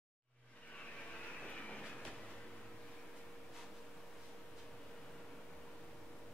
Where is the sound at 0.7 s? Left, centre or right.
Left.